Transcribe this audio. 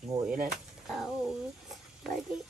Ngồi yên đấy. Bye.